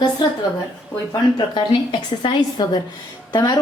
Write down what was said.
કસરત વગર, કોઈ પણ પ્રકારની એક્સરસાઇઝ વગર તમારું.